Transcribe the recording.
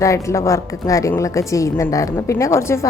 ആയിട്ടുള്ള വർക്കും കാര്യങ്ങളൊക്കെ ചെയ്യുന്നുണ്ടായിരുന്നു. പിന്നെ കുറച്ച്.